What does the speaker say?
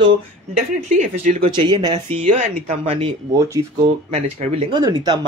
तो definitely FSDL को चाहिए नया CEO and Nita Ambani वो चीज़ को मैनेज कर भी लेंगे। मतलब नीता।